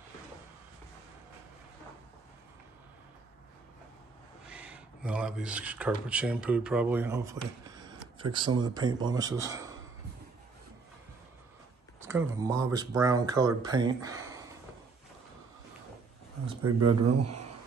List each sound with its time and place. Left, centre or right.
4.5 s speech: centre
12.0 s speech: centre
16.6 s speech: right